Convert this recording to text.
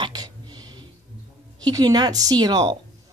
He could not see at all.